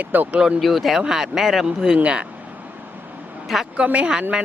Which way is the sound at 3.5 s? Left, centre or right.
Centre.